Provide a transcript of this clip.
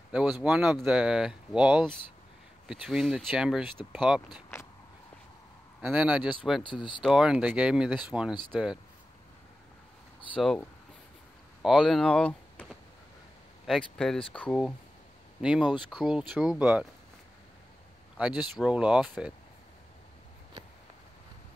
There was one of the walls between the chambers that popped, and then I just went to the store and they gave me this one instead. So all in all, Exped is cool. Nemo's cool too, but I just roll off it.